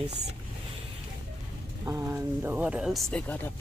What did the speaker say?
And what else they got up?